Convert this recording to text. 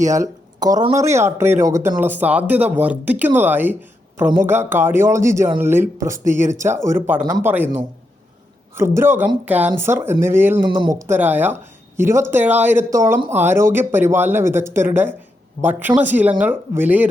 Coronary artery രോഗത്തിനുള്ള സാധ്യത വർദ്ധിക്കുന്നതായി പ്രമുഖ കാർഡിയോളജി ജേണലിൽ പ്രസിദ്ധീകരിച്ച ഒരു പഠനം പറയുന്നു. ഹൃദ്രോഗം, ക്യാൻസർ എന്നിവയിൽ നിന്ന് മുക്തരായ 27,000-ത്തോളം ആരോഗ്യ പരിപാലന വിദഗ്ധരുടെ ഭക്ഷണശീലങ്ങൾ.